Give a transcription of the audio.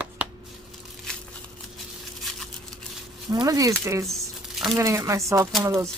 One of these days, I'm going to get myself one of those